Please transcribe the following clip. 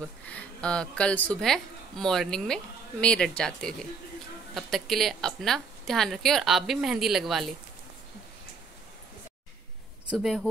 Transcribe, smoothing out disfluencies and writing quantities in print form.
कल सुबह मॉर्निंग में मेरठ जाते हुए। तब तक के लिए अपना ध्यान रखें और आप भी मेहंदी लगवा लें। सुबह हो।